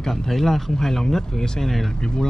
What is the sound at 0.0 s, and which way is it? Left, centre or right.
A man's voice, centre.